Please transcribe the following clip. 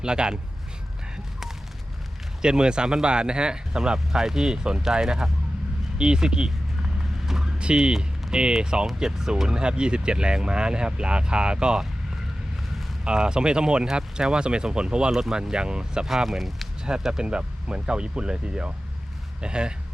ละกัน 73,000 บาทนะฮะสำหรับใครที่สนใจนะครับ e s i k i TA 270นะครับ 27 แรงม้านะครับ ราคาก็ สมเหตุสมผลครับ ใช้ว่าสมเหตุสมผลเพราะว่ารถมันยังสภาพเหมือนแทบจะเป็นแบบเหมือนเก่าญี่ปุ่นเลยทีเดียว นะฮะ